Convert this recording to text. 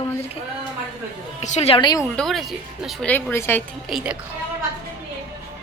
আমাদেরকে। অ্যাকচুয়ালি জামাটা আমি উল্টো পড়েছি না সোজাই পড়েছি, I think. এই দেখো।